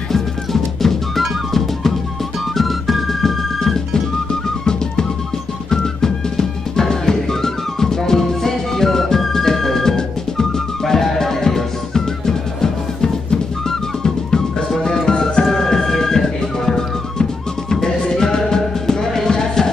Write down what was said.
Con incendio de fuego. Palabra de Dios. Respondemos al salmo con la siguiente antífona. El Señor no rechaza.